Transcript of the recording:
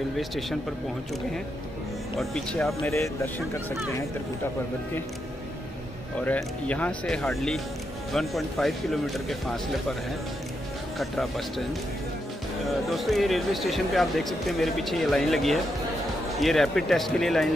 Railway station पर पहुंच चुके हैं और पीछे आप मेरे दर्शन कर सकते हैं त्रिकुटा पर्वत के। और यहाँ से हार्डली 1.5 किलोमीटर के फासले पर है कटरा बस स्टैंड। दोस्तों ये रेलवे स्टेशन पे आप देख सकते हैं मेरे पीछे ये लाइन लगी है, ये रैपिड टेस्ट के लिए लाइन।